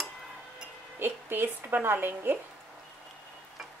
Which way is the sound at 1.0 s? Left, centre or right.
Right.